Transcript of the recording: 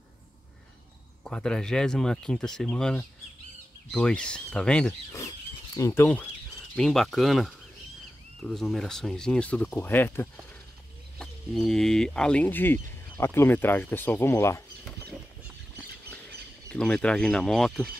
45ª semana, 2, tá vendo? Então, bem bacana, todas as numeraçõezinhas, tudo correta. E além de a quilometragem, pessoal, vamos lá. Quilometragem da moto.